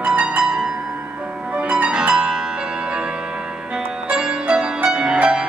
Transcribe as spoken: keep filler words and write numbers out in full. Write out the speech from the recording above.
(no speech)